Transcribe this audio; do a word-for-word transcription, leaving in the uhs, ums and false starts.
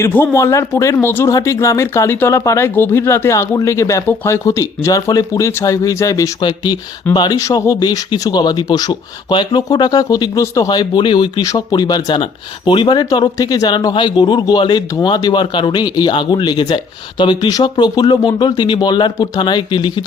বীরভূম মল্লারপুরের মজুরহাটি গ্রামের কালীতলা পাড়ায় গভীর রাতে আগুন লেগে ব্যাপক ক্ষয়ক্ষতি, যার ফলে পুড়ে ছাই হয়ে যায় বেশ কয়েকটি বাড়িসহ বেশ কিছু গবাদি পশু। কয়েক লক্ষ টাকা ক্ষতিগ্রস্ত হয় বলে ওই কৃষক পরিবার জানান। পরিবারের তরফ থেকে জানানো হয়, গরুর গোয়ালে ধোঁয়া দেওয়ার কারণেই এই আগুন লেগে যায়। তবে কৃষক প্রফুল্ল মণ্ডল তিনি মল্লারপুর থানায় একটি লিখিত।